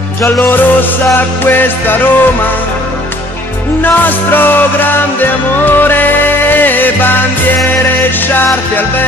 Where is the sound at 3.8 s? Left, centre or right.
Left.